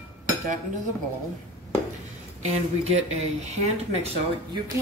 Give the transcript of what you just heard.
Put that into the bowl. And we get a hand mixer.